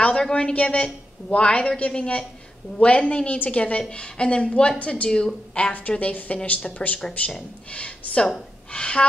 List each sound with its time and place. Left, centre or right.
0.0 s a woman's voice: left
3.9 s a woman's voice: left
5.7 s a woman's voice: left
6.8 s a woman's voice: left
7.2 s a woman's voice: left
7.7 s a woman's voice: left